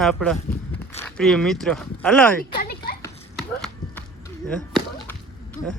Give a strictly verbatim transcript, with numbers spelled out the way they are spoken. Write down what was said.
આપણા પ્રિય મિત્ર. હાલો. હે? હે?